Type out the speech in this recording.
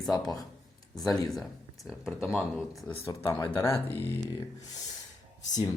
Запах заліза. Це притаманно от сортам Айдаред і всім.